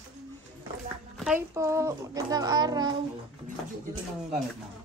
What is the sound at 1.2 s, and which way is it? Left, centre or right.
A child's voice, centre.